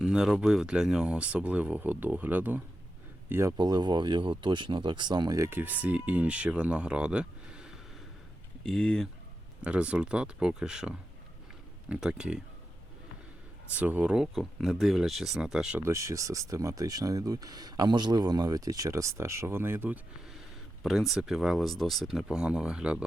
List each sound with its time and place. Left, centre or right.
0.0 s speech: centre
3.6 s speech: right
5.5 s speech: right; by 7.8 s centre
8.6 s speech: centre
9.6 s speech: centre
13.7 s speech: right
14.3 s speech: centre
15.8 s speech: right
20.8 s speech: centre